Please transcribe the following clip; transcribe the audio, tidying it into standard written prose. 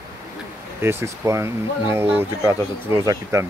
Esses panos de prata trouxe aqui também.